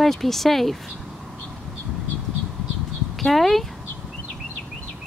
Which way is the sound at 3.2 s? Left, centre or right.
Centre.